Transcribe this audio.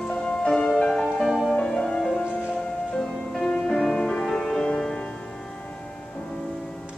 (no speech)